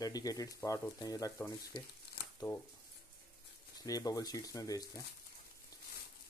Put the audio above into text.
Dedicated part होते हैं electronics के, तो इसलिए बबल शीट्स में भेजते हैं।